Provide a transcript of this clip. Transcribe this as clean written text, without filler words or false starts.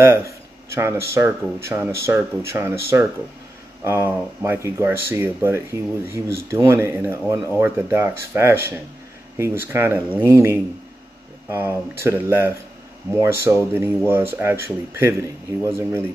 Left, trying to circle, trying to circle, trying to circle Mikey Garcia, but he was doing it in an unorthodox fashion. He was kind of leaning to the left more so than he was actually pivoting. He wasn't really